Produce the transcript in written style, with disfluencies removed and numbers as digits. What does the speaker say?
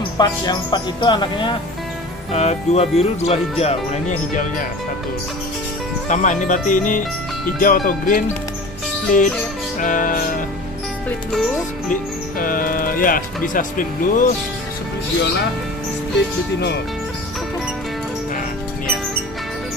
Empat, yang empat itu anaknya dua biru, dua hijau. Nah, ini yang hijaunya satu. Sama ini berarti ini hijau atau green split, split blue. Split, ya bisa split blue, split biola, split lutino. Nah, ini ya.